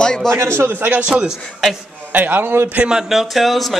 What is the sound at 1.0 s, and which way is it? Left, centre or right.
Speech, right.